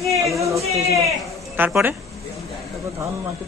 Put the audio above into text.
আলুতে লস খেয়েছিলাম। তারপরে? তারপর ধান মাটি।